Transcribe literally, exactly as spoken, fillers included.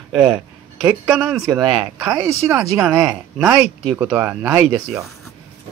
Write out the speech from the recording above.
ええ、結果なんですけどね、返しの味がね、ないっていうことはないですよ。